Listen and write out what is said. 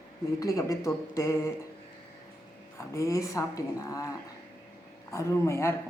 இந்த இட்லிக்கு அப்படியே தொட்டு அப்படியே சாப்பிட்டிங்கன்னா அருமையாக இருக்கும்.